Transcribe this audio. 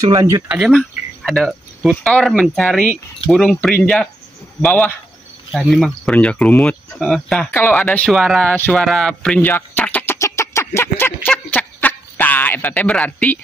Langsung lanjut aja, Mang. Ada tutor mencari burung perinjak bawah. Nah, ini, Mang. Perinjak lumut. Tah, kalau ada suara-suara perinjak cak cak cak cak cak cak cak cak cak cak, tah eta teh berarti.